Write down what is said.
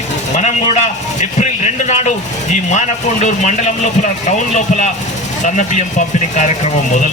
మనం కూడా ఏప్రిల్ 2 నాడు ఈ మానకొండూరు మండలం లోపల, టౌన్ లోపల సన్న బియ్యం పంపిణీ కార్యక్రమం మొదలు.